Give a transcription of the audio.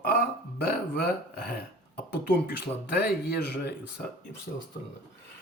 А, Б, В, Г. А потім пішла Д, Е, Ж і все остальне.